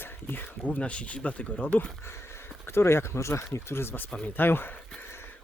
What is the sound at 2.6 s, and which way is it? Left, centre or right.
Speech, left.